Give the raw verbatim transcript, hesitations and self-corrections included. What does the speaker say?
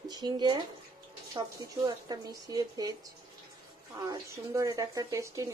ঝিঙে সব কিছু একটা মিশিয়ে ভেজ, আর সুন্দর এটা একটা টেস্টি।